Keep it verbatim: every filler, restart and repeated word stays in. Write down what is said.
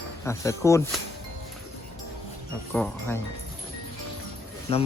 อ่ะใส่คูณ แล้วก็ให้